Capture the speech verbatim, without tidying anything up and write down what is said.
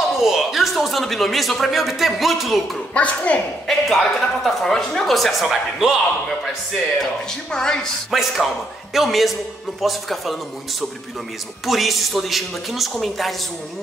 Eu estou usando o binomismo para me obter muito lucro. Mas como? É claro que é na plataforma de negociação da Binomo, meu parceiro. Top demais. Mas calma, eu mesmo não posso ficar falando muito sobre binomismo. Por isso estou deixando aqui nos comentários um link.